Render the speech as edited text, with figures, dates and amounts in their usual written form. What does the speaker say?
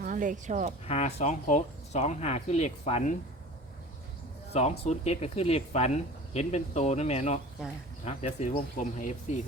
อ๋อเลขชอบ 52625คือเลขฝัน207ก็คือเลขฝัน เห็นเป็นโตนะแม่เนาะ จ้ะ นะเดี๋ยวสีวงกลมให้ FC.